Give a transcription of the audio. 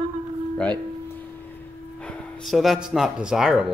right? So that's not desirable.